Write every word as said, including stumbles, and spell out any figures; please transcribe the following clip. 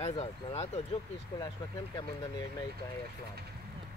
Ez az. Na látod, zsoki iskolásnak nem kell mondani, hogy melyik a helyes láb.